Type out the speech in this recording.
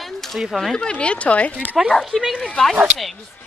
Will you film me? You can buy me a toy. Why do you keep making me buy you things?